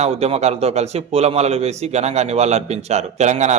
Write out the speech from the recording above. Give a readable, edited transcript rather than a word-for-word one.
ఉద్యమకారులతో కలిసి పూలమాలలు వేసి ఘనంగా నివాళులర్పించారు. తెలంగాణ.